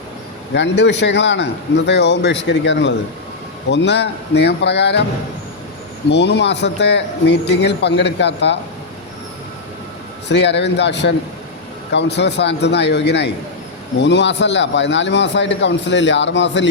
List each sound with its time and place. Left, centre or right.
0.5 s a man's voice: left
6.1 s a man's voice: left
10.2 s a man's voice: left